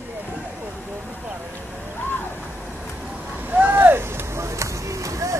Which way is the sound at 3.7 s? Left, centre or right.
Right.